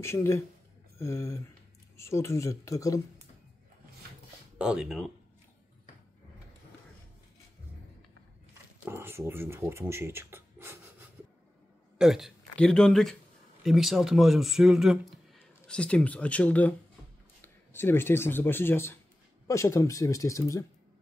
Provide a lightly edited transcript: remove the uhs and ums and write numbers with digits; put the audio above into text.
Şimdi soğutucumuzu takalım. Alayım ben onu. Soğutucunun hortumun şeyi çıktı. Evet. Geri döndük. MX6 macun sürüldü. Sistemimiz açıldı. Cinebench testimize başlayacağız. Başlatalım Cinebench testimizi.